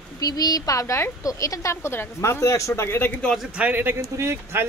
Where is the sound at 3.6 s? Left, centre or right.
Right.